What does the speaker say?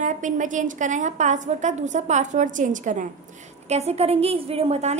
है, पिन में चेंज करना है या पासवर्ड का दूसरा पासवर्ड चेंज करना है, कैसे करेंगे इस वीडियो में बताने।